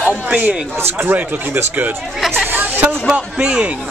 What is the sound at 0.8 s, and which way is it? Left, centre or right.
Speech, right.